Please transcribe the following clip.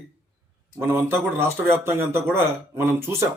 మనమంతా కూడా రాష్ట్ర వ్యాప్తంగా అంతా కూడా మనం చూసాం.